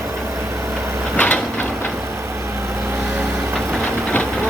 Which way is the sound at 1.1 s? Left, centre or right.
Left.